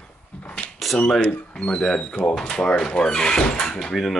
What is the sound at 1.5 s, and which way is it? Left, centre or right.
Speech, centre.